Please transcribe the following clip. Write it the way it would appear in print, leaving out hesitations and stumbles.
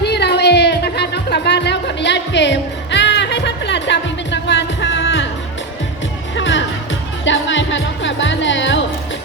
ที่เราเองนะคะน้องกลับบ้านแล้วขออนุญาตเก็บให้ท่านประหลัดจับอีกหนึ่งรางวัลค่ะ ค่ะ จับใหม่ค่ะน้องกลับบ้านแล้ว